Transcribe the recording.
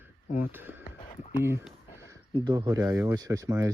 От. І догоряє. Ось ось має.